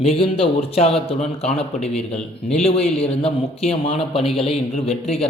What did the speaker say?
மிகுந்த உற்சாகத்துடன் காணப்படுவீர்கள். நிலுவையில் இருந்த முக்கியமான பணிகளை இன்று வெற்றிகரமாக.